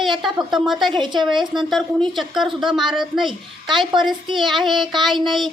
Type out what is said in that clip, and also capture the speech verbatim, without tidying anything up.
येता फक्त मतं घ्यायच्या वेळेस, नंतर कुणी चक्करसुद्धा मारत नाही. काय परिस्थिती आहे, काय नाही.